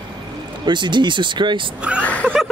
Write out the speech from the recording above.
Uy, si Jesus Christ.